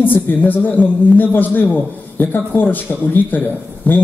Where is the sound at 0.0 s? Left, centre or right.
Left.